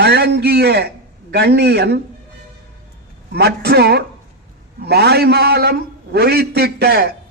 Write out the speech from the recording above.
வழங்கிய கண்ணியன் மற்றோர் மாய்மாலம் ஒழித்திட்ட.